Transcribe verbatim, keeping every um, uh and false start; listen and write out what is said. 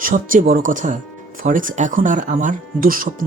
সবচেয়ে বড় কথা, ফরেক্স এখন আর আমার দুঃস্বপ্ন।